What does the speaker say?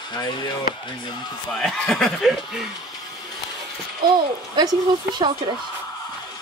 Aí eu aprendi muito pai. Oh, eu achei que fosse puxar o Crash.